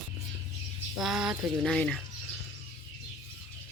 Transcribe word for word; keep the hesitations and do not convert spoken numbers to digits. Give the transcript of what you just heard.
ป้าเธออยู่ในนะ